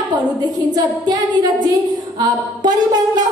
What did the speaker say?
देखिन्छ, त्यहाँनिर जे परिबन्ध।